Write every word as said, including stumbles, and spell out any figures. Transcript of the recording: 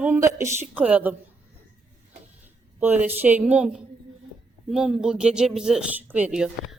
Bunda ışık koyalım. Böyle şey mum. Mum bu gece bize ışık veriyor.